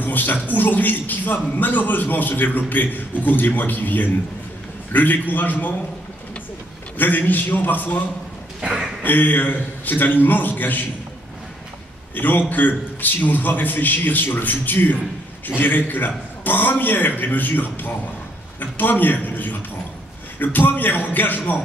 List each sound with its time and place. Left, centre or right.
0.0 s a man's voice: left
7.0 s a man's voice: left
8.5 s speech: centre
9.0 s a man's voice: left
12.2 s a man's voice: left